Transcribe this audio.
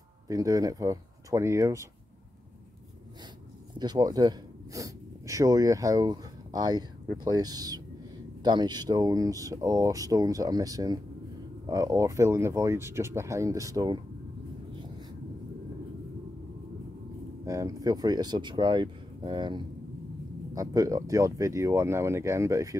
Been doing it for 20 years. Just wanted to show you how I replace damaged stones or stones that are missing, or fill in the voids just behind the stone. Feel free to subscribe. I put the odd video on now and again, but if you